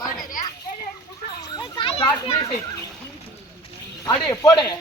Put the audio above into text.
Start music. அடி போடு.